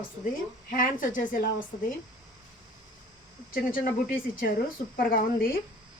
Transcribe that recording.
వస్తుంది. హ్యాండ్స్ వచ్చేసి ఇలా వస్తుంది. చిన్న చిన్న బుటీస్ ఇచ్చారు, సూపర్గా ఉంది.